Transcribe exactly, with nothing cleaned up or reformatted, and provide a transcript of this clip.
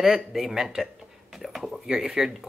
It, they meant it. You're, if you're